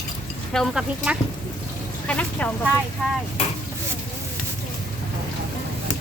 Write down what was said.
ชมกับพริกนะ ใช่ไหมชมกับพริก ใช่ใช่